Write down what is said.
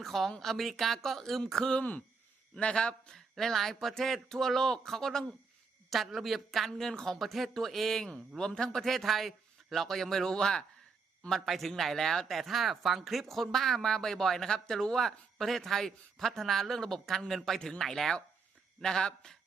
ของอเมริกาก็อึมครึม นะครับ หลาย ๆ ประเทศทั่วโลกเขาก็ต้อง จัดระเบียบการเงินของประเทศตัวเอง รวมทั้งประเทศไทย เราก็ยังไม่รู้ว่า มันไปถึงไหนแล้ว แต่ถ้าฟังคลิปคนบ้ามาบ่อยๆนะครับ จะรู้ว่าประเทศไทยพัฒนาเรื่องระบบการเงินไปถึงไหนแล้ว นะครับ